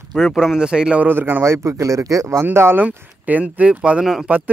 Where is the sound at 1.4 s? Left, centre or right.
Right.